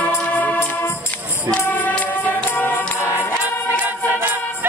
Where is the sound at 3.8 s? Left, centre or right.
Right.